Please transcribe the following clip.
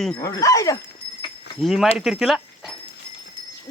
ही मारी तरी तिला.